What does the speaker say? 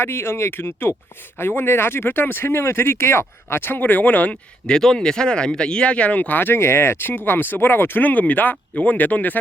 파리응애 균뚝. 요건 내 나중에 별도로 한번 설명을 드릴게요. 참고로 요거는 내 돈 내산은 아닙니다. 이야기하는 과정에 친구가 한번 써보라고 주는 겁니다. 요건 내 돈 내산.